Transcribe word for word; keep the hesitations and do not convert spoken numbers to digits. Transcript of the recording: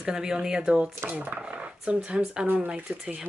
It's gonna be only adults, and sometimes I don't like to take him.